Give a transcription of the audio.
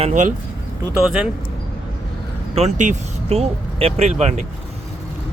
Manual, 2022 April Bandi.